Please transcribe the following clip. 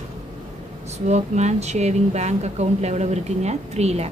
Workman saving bank அக்கௌண்ட்டில் எவ்வளோ இருக்குங்க? 3 lakh.